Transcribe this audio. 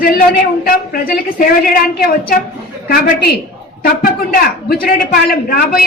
ప్రజల్లోనే ఉంటాం, ప్రజలకి సేవ చేయడానికే వచ్చాం. కాబట్టి తప్పకుండా బుచ్చిరెడ్డిపాలెం రాబోయే